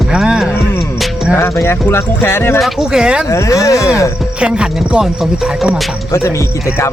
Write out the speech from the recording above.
เป็นไงคู่รักคู่แค้นใช่ไหม คู่รักคู่แค้น เออ แข่งขันกันก่อนตอนสุดท้ายก็มาสาม ก็จะมีกิจกรรม